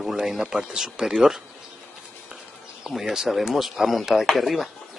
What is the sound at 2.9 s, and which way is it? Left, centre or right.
Speech, centre.